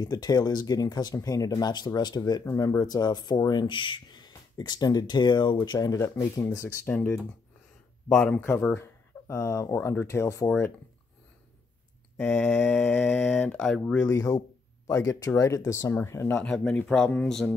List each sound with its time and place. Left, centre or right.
0.0 s speech: left
1.7 s speech: left
2.4 s speech: left
4.6 s speech: left
5.6 s speech: left
5.9 s speech: left
6.9 s speech: left
8.4 s speech: left
12.2 s speech: centre
14.0 s speech: left
15.9 s speech: left
16.3 s speech: centre